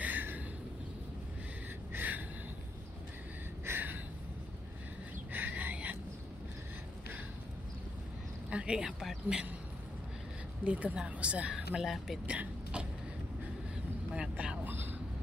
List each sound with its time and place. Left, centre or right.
0.0 s a sound: right
1.9 s gasp: right
3.7 s a sound: right
5.3 s a sound: right
8.5 s speech: centre
10.6 s speech: right
11.7 s speech: centre
12.3 s speech: centre
14.3 s vehicle: right
14.6 s vehicle: right